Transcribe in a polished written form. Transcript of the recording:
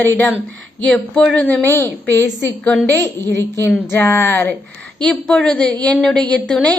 எப்பொழுதுமே பேசிக்கொண்டே இருக்கின்றார். இப்பொழுது என்னுடைய துணை.